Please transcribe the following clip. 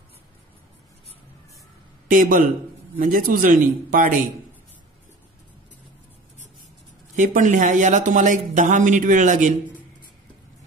Table म्हणजेच उजळणी, पाढे, हे पण लिहा. याला तुम्हाला एक 10 मिनिट वेळ लागेल.